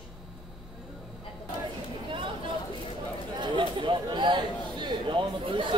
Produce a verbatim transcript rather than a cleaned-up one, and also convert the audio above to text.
Y'all, y'all, y'all on the three.